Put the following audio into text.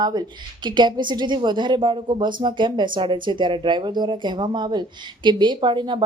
આવેલ કે કેપેસિટીથી વધારે બાળકો બસમાં કેમ બેસાડેલ છે, ત્યારે ડ્રાઈવર દ્વારા કહેવામાં આવેલ કે બે પાળીના.